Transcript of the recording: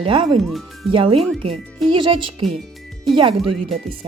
Галявині ялинки і їжачки. Як довідатися?